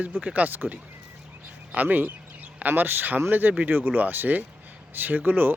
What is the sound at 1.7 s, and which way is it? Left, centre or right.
Speech, right.